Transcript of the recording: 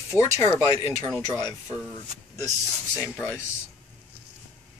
4 terabyte internal drive for this same price.